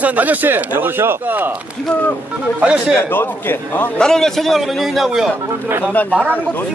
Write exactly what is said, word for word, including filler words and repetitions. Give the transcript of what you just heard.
아저씨. 여보셔. 아저씨. 넣어줄게. 어? 나를 왜 체증하라고 명령했냐고요? 말하는 거.